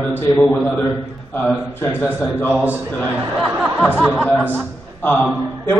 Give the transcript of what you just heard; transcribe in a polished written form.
The table with other transvestite dolls that Castiel has. It